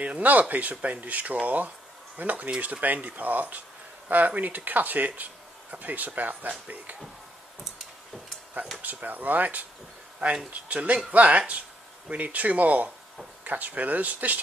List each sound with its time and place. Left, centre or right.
0.0 s speech: right
8.8 s speech: right